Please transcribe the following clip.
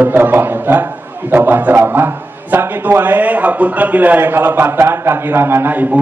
Tambah eta ditambah ceramah. Sakitu wae, hapunten bila aya kalepatan kakiranganna, Ibu.